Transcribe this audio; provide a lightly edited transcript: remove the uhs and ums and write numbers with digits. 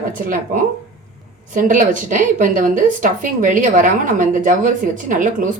வச்சிடலாம். இப்போ சென்டரில் வச்சுட்டேன். இப்போ இந்த வந்து ஸ்டஃபிங் வெளியே வராமல் நம்ம இந்த ஜவ்வரிசி வச்சு நல்லா க்ளோஸ்.